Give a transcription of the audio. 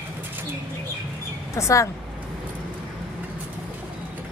Sasang.